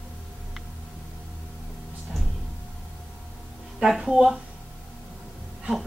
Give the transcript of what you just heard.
Thy poor.